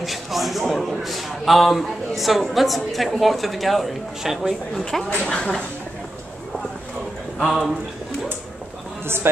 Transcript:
This is horrible. So let's take a walk through the gallery, shan't we? Okay. The space.